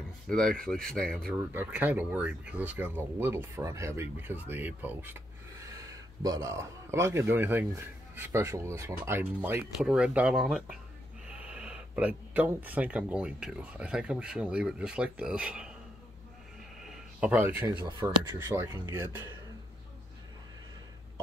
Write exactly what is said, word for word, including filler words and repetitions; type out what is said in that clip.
It actually stands. I'm kind of worried because this gun's a little front heavy because of the eight post. But uh, I'm not gonna do anything special with this one. I might put a red dot on it, but I don't think I'm going to. I think I'm just gonna leave it just like this. I'll probably change the furniture so I can get